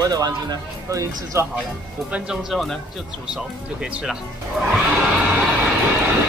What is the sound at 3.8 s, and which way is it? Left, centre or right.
Speech, centre.